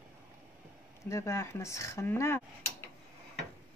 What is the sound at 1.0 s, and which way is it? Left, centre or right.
Speech, centre.